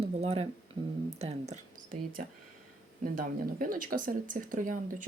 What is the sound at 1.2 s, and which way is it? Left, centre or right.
Speech, right.